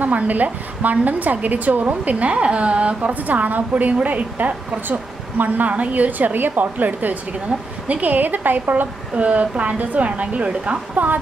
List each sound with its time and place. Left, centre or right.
0.0 s a woman's voice: right
5.7 s a woman's voice: right
9.1 s a woman's voice: right